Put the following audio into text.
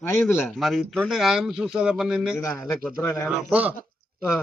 అయిందిలే. మరి ఇట్లుంటే ఆయన చూస్తుందప్ప నిన్ను. కుదరా. పో.